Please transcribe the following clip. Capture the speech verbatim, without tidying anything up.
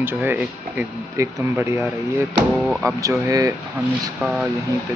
जो है एक, एक एकदम बढ़िया रही है। तो अब जो है हम इसका यहीं पे।